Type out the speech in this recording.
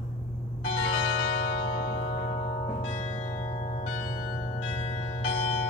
(no speech)